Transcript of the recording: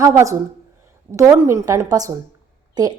वाजून 2 मिनिटांपासून ते.